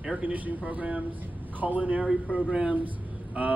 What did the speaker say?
Air conditioning programs, culinary programs.